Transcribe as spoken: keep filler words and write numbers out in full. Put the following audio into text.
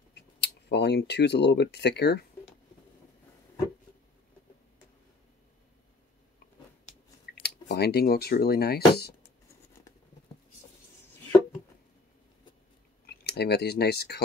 Volume two is a little bit thicker. Binding looks really nice. I've got these nice